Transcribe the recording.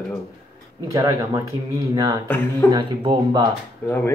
Minchia raga, ma che mina, che mina, che bomba.